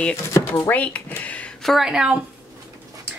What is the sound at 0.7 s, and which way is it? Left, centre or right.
Speech, left.